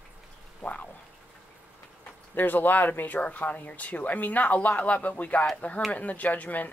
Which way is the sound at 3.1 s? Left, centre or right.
Left.